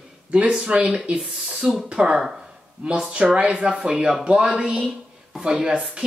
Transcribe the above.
Glycerin is super moisturizer for your body, for your skin.